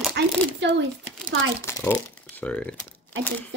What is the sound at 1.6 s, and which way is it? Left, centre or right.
Speech, centre.